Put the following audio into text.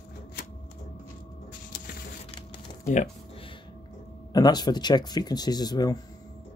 Yeah, and that's for the check frequencies as well.